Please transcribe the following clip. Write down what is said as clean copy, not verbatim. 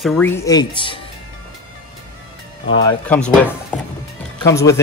3/8. It comes with